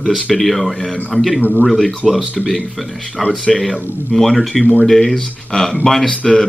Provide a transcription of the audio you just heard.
this video, and I'm getting really close to being finished. I would say 1 or 2 more days, minus the